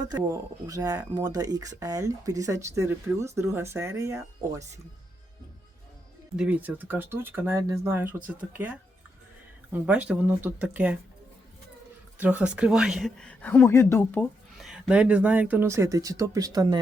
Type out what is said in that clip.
Бо вже мода XL 54+, друга серія, осінь. Дивіться, така штучка, навіть не знаю, що це таке. Бачите, воно тут таке трохи скриває мою дупу. Навіть не знаю, як то носити, чи то під штани.